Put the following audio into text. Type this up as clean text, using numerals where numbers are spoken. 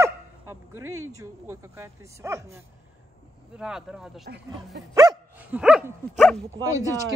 Апгрейджу. Ой, какая ты сегодня рада, что к нам люди. Буквально. Ой, девочки,